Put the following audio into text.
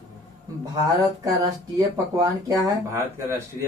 भारत का राष्ट्रीय पकवान क्या है? भारत का राष्ट्रीय।